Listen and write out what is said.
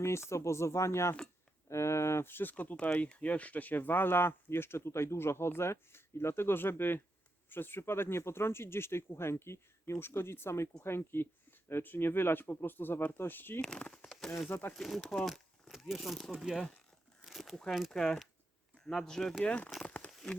Miejsce obozowania. Wszystko tutaj jeszcze się wala, jeszcze tutaj dużo chodzę i dlatego, żeby przez przypadek nie potrącić gdzieś tej kuchenki, nie uszkodzić samej kuchenki, czy nie wylać po prostu zawartości, za takie ucho wieszam sobie kuchenkę na drzewie i